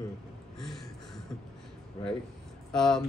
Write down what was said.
Right?